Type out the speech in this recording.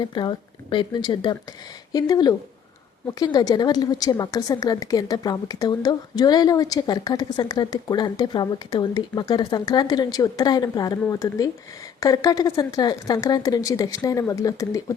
ప్రయత్నం చేద్దాం. హిందువులు ముఖ్యంగా జనవరిలో వచ్చే మకర సంక్రాంతికి ఎంత ప్రాముఖ్యత ఉందో జూలైలో వచ్చే కర్కాటక సంక్రాంతికి కూడా అంతే ప్రాముఖ్యత ఉంది. మకర సంక్రాంతి నుంచి ఉత్తరాయణం ప్రారంభమవుతుంది. కర్కాటక సంక్రాంతి నుంచి దక్షిణాయనం మొదలవుతుంది.